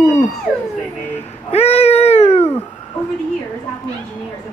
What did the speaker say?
Over the years, Apple engineers have